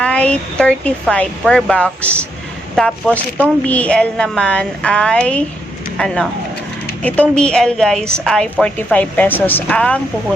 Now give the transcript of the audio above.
Ay 35 per box. Tapos itong BL naman ay ano, itong BL guys ay 45 pesos ang puhunan.